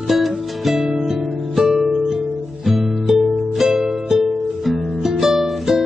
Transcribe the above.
(no speech)